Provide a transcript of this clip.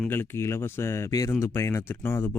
பெண்களுக்கு இலவச பேருந்து பயண திட்டம், அதுபோல்.